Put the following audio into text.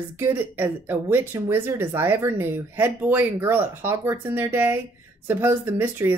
As good as a witch and wizard as I ever knew. Head boy and girl at Hogwarts in their day. Suppose the mystery.